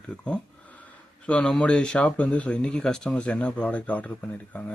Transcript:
இருக்கோம். ஸோ நம்முடைய ஷாப் வந்து இன்றைக்கி கஸ்டமர்ஸ் என்ன ப்ராடக்ட் ஆர்டர் பண்ணியிருக்காங்க.